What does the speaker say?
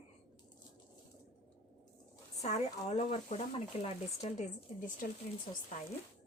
Sari all over కూడా మనకి ఇలా డిజిటల్ ప్రింట్స్ వస్తాయి.